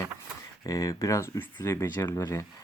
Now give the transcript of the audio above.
Biraz üst düzey becerileri.